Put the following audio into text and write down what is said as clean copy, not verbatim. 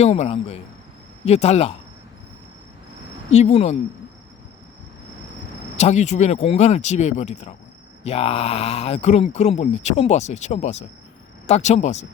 경험을 한 거예요. 이게 달라. 이분은 자기 주변의 공간을 지배해 버리더라고요. 야, 그런 분 처음 봤어요. 처음 봤어요. 딱 처음 봤어요.